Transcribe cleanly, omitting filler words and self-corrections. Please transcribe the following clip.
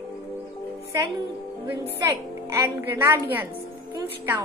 Saint Vincent and Grenadines, Kingstown.